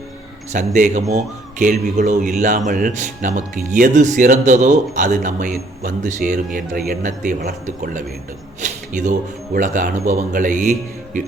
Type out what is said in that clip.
சந்தேகமோ கேள்விகளோ இல்லாமல் நமக்கு எது சிறந்ததோ அது நம்மை வந்து சேரும் என்ற எண்ணத்தை வளர்த்து கொள்ள வேண்டும். இதோ உலக அனுபவங்களை.